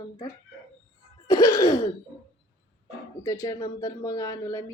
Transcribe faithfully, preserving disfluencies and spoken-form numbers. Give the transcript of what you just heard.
नंतर त्याच्यानंतर मग अनुला मी.